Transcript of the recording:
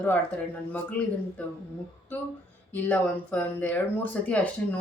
ಆಡ್ತಾರೆ. ನನ್ನ ಮಗಳು ಇದನ್ನು ಮುಟ್ಟು ಇಲ್ಲ, ಒಂದು 2-3 ಸತಿ ಅಷ್ಟೇ.